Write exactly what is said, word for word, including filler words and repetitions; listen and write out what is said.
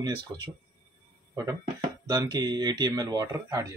వేసుకోవచ్చు, ఓకేనా. దానికి eighty ML water add.